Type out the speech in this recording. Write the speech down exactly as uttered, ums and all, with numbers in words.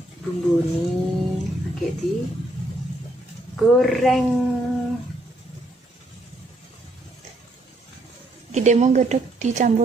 Bumboni lagi di goreng. Iki demo godhog dicampur.